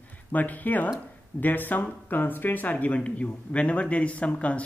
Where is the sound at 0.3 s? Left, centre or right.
Left.